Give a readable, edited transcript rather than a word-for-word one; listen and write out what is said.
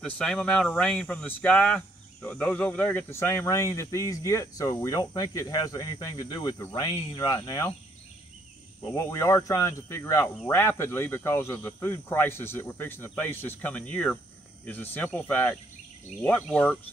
The same amount of rain from the sky. Those over there get the same rain that these get, so we don't think it has anything to do with the rain right now. But what we are trying to figure out rapidly, because of the food crisis that we're fixing to face this coming year, is a simple fact: what works.